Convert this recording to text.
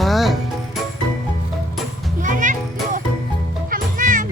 เหมือนนะดู ทำหน้า